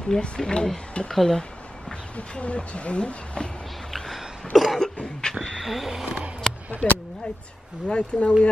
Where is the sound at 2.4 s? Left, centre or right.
Left.